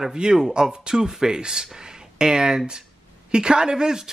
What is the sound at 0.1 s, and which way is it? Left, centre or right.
Speech, right.